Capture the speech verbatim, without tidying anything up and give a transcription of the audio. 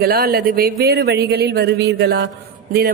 அல்லது வெவ்வேறு வழிகளில் வருவீர்களா? தினம்.